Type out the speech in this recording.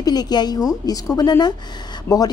लेके आई हूँ जिसको बनाना बहुत।